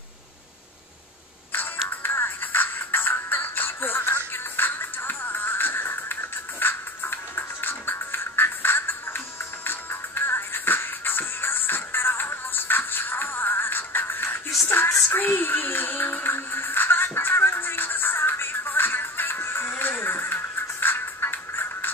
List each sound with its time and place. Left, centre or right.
1.9 s music: left